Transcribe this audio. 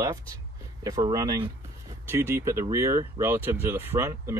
Left. If we're running too deep at the rear relative to the front, the